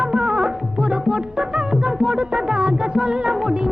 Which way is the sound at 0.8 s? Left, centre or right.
Right.